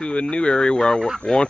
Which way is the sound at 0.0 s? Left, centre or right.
Left.